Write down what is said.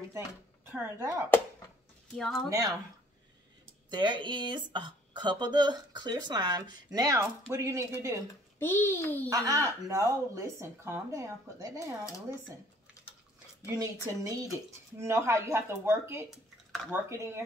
Everything turns out. Y'all. Now, there is a cup of the clear slime. Now, what do you need to do? B. No, listen, calm down. Put that down and listen. You need to knead it. You know how you have to work it? Work it in your